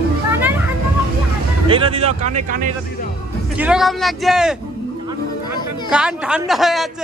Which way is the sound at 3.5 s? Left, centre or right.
Centre.